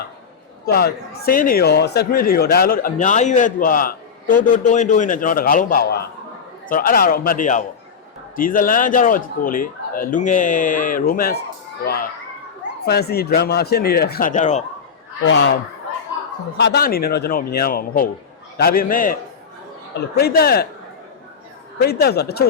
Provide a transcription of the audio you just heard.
သူက scene တွေရော script တွေရော dialogue အများကြီးပဲ။သူကတိုးတိုးတိုးရင်တိုးရင်နဲ့ကျွန်တော်တကားလုံးပါသွားဆိုတော့အဲ့ဒါတော့အမှတ်တရပေါ့။ဒီဇာတ်လမ်းကျတော့ဟိုလေလူငယ် romance ဟိုဟာ fancy drama ဖြစ်နေတဲ့အခါကျတော့ဟိုဟာဟာသအနေနဲ့တော့ကျွန်တော်မြင်ရမှာမဟုတ်ဘူး။ဒါပေမဲ့အဲ့လိုပရိသတ်ပရိသတ်ဆိုတာတချို့။